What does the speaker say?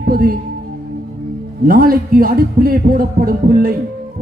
நாளைக்கு அடுப்பிலே போடப்படும் பிள்ளை.